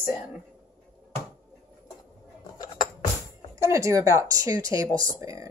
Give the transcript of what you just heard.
In. I'm going to do about 2 tablespoons.